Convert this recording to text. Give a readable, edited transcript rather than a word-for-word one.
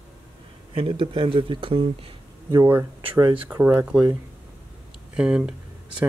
And it depends if you clean your trays correctly and